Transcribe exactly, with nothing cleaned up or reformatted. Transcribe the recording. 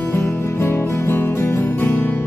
(no speech)